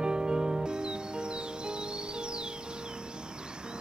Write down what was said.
(no speech)